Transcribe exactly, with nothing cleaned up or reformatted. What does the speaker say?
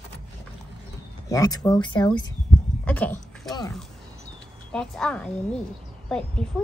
That's gross. Okay, now that's all you need. But before